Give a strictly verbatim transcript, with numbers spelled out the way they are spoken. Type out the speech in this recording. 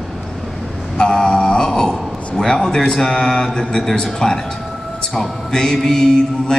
Uh, oh, well, there's a, th- th- there's a planet. It's called Baby.